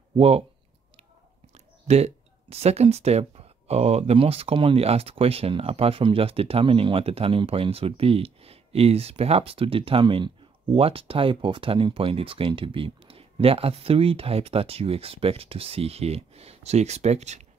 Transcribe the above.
Well, the second step, or the most commonly asked question, apart from just determining what the turning points would be, is perhaps to determine what type of turning point it's going to be. There are three types that you expect to see here. So you expect